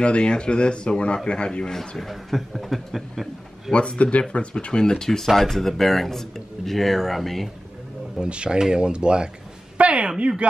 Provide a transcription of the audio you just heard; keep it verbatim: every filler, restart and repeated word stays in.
Know the answer to this, so we're not gonna have you answer. What's the difference between the two sides of the bearings, Jeremy? One's shiny and one's black. Bam! You got.